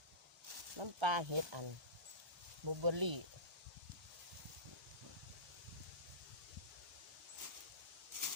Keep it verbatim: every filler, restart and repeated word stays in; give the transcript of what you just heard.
น้ำปลาเห็ดอันบลูเบอร์รี่